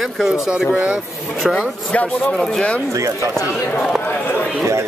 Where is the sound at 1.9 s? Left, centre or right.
Left.